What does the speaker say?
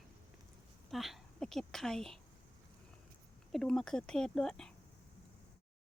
ไปเก็บไข่ ไปดูมะเขือเทศด้วย